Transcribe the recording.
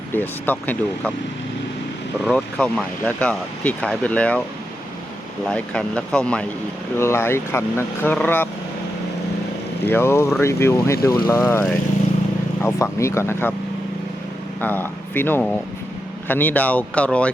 เดตสต็อกให้ดูครับ รถเข้าใหม่แล้วก็ที่ขายไปแล้ว หลายคันแล้วเข้าใหม่อีกหลายคันนะครับ เดี๋ยวรีวิวให้ดูเลย เอาฝั่งนี้ก่อนนะครับ ฟีโน่คันนี้ดาวน์